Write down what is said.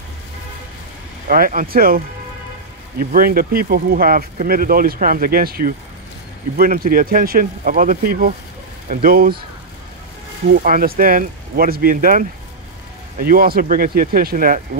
All right, until you bring the people who have committed all these crimes against you, you bring them to the attention of other people and those who understand what is being done. And you also bring it to the attention that